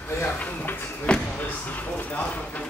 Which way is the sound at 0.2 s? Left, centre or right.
Left.